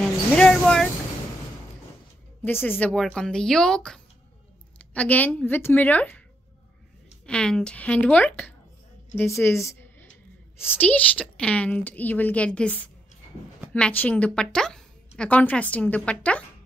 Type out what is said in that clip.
Mirror work. This is the work on the yoke, again with mirror and handwork. This is stitched and you will get this matching dupatta, a contrasting dupatta.